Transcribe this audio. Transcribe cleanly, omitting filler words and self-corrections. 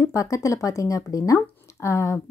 பக்கத்தில் பார்த்தீங்க அப்படின்னா.